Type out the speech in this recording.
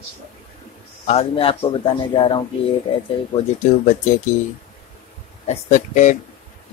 आज मैं आपको बताने जा रहा हूँ कि एक HIV positive बच्चे की एक्सपेक्टेड।